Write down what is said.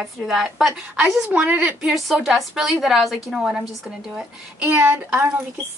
Through that. But I just wanted it pierced so desperately that I was like, you know what, I'm just gonna do it. And I don't know if you can